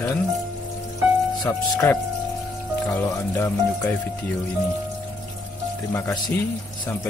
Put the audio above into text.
Dan subscribe kalau Anda menyukai video ini. Terima kasih, sampai.